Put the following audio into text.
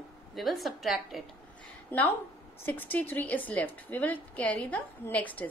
We will subtract it. Now 63 is left. We will carry the next digit.